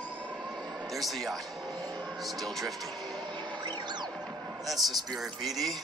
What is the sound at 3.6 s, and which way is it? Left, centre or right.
Music, right.